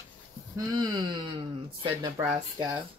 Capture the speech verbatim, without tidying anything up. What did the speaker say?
Hmm, said Nebraska.